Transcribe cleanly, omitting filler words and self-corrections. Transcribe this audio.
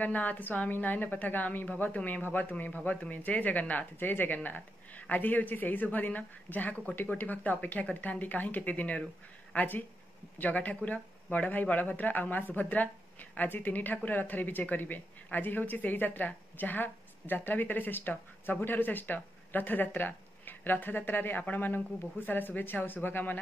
ଜଗନ୍ନାଥ ସ୍ୱାମୀ ନୟନ ପଥଗାମୀ ଭବ ତୁମେ ଭବ ତୁମେ ଭବ ତୁମେ। ଜୟ ଜଗନ୍ନାଥ, ଜୟ ଜଗନ୍ନାଥ। ଆଜି ହେଉଛି ସେହି ଶୁଭ ଦିନ ଯାହାକୁ କୋଟି କୋଟି ଭକ୍ତ ଅପେକ୍ଷା କରିଥାନ୍ତି କାହିଁ କେତେ ଦିନରୁ। ଆଜି ଜଗା ଠାକୁର, ବଡ଼ ଭାଇ ବଳଭଦ୍ର ଆଉ ମା ସୁଭଦ୍ରା, ଆଜି ତିନି ଠାକୁର ରଥରେ ବିଜେ କରିବେ। ଆଜି ହେଉଛି ସେଇ ଯାତ୍ରା ଯାହା ଯାତ୍ରା ଭିତରେ ଶ୍ରେଷ୍ଠ, ସବୁଠାରୁ ଶ୍ରେଷ୍ଠ ରଥଯାତ୍ରା। ରଥଯାତ୍ରାରେ ଆପଣମାନଙ୍କୁ ବହୁତ ସାରା ଶୁଭେଚ୍ଛା ଓ ଶୁଭକାମନା।